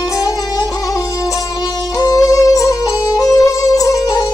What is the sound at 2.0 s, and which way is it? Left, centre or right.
Music, left.